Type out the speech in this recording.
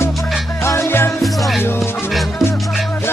Alianza de Oro.